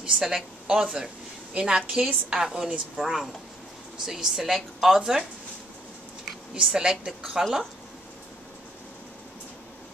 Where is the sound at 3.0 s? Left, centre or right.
Centre.